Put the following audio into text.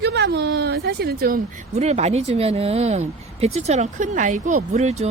식유맘은 사실은 좀 물을 많이 주면은 배추처럼 큰 아이고 물을 좀